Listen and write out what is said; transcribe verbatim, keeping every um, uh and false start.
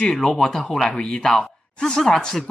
据罗伯特后来回忆道，这是他吃。